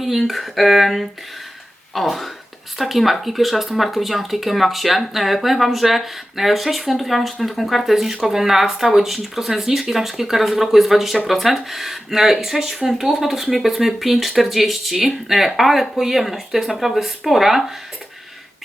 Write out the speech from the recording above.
Peeling, o, z takiej marki, pierwszy raz tą markę widziałam w TK Maxie. Powiem Wam, że 6 funtów, ja mam jeszcze tą taką kartę zniżkową na stałe 10% zniżki, tam jeszcze kilka razy w roku jest 20%. I 6 funtów, no to w sumie powiedzmy 5,40, ale pojemność tutaj jest naprawdę spora.